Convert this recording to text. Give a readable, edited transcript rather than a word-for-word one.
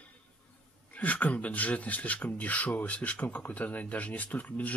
Слишком бюджетный, слишком дешевый, слишком какой-то, знаете, даже не столько бюджетный.